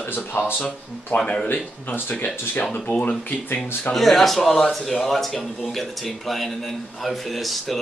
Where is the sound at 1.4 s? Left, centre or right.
Left.